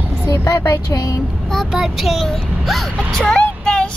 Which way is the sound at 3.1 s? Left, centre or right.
Centre.